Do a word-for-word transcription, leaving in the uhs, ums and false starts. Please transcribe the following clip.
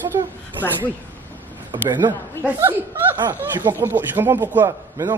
Toi? Bah oui. Ah ben non. Bah si. Ah, je comprends, pour- je comprends pourquoi. Maintenant.